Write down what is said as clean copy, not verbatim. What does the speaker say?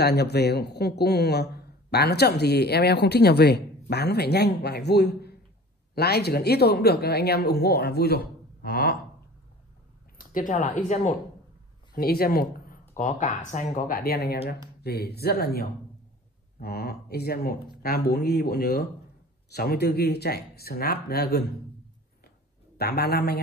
Là nhập về cũng bán nó chậm thì em không thích nhập về, bán phải nhanh và phải vui, lãi chỉ cần ít thôi cũng được, anh em ủng hộ là vui rồi. Đó. Tiếp theo là XZ1. XZ1 có cả xanh có cả đen anh em nhé, về rất là nhiều. Đó, XZ1 RAM 4 GB, bộ nhớ 64 GB, chạy Snapdragon 835 anh em.